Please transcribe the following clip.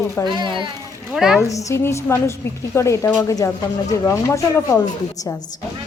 পারিনি। আর ফলস জিনিস মানুষ বিক্রি করে এটাও আগে জানতাম না যে রং মশলা ফলস দিচ্ছে আজকাল।